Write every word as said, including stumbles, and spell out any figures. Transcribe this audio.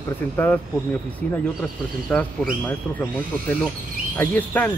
Presentadas por mi oficina y otras presentadas por el maestro Samuel Sotelo, allí están.